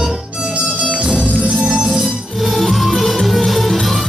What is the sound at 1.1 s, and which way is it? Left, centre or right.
Music, centre.